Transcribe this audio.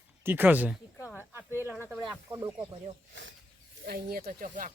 તીખા છે. તીખા. આ પેલા તો વળી આખો ડોકો ભર્યો અહીંયા તો ચોક.